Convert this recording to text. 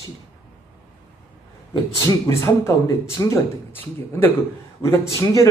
그러니까 우리 삶 가운데 징계가 있다는 거예요. 징계. 근데 우리가 징계를